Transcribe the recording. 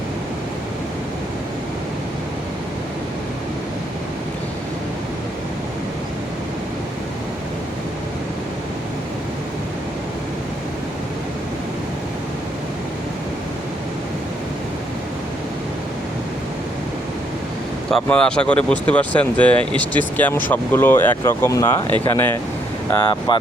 তো আপনারা আশা করি বুঝতে পারছেন যে স্টিচ ক্যাম সবগুলো একরকম না। এখানে।